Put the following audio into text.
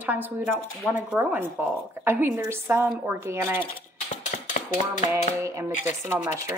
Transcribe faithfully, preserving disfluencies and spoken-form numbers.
Sometimes we don't want to grow in bulk. I mean, there's some organic, gourmet, and medicinal mushrooms.